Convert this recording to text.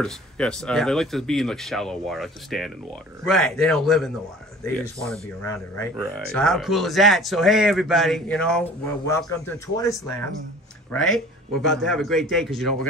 Yes, they like to be in like shallow water, like to stand in water. Right, they don't live in the water. They just want to be around it, right? Right. So how cool is that? So hey, everybody, you know, well, welcome to TortoiseLab, right? We're about to have a great day because, you know, we're